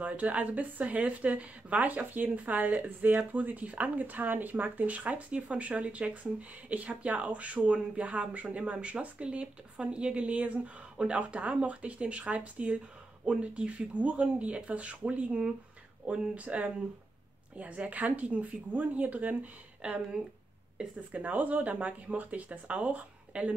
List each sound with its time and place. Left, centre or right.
0.0 s speech: right
21.2 s speech: right